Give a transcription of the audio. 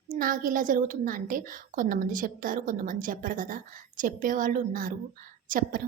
నాకు ఇలా జరుగుతుందా అంటే కొంతమంది చెప్తారు, కొంతమంది చెప్పరు కదా. చెప్పేవాళ్ళు ఉన్నారు, చెప్పని.